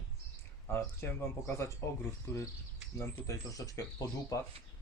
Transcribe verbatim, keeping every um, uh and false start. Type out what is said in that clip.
A chciałem Wam pokazać ogród, który nam tutaj troszeczkę podupadł.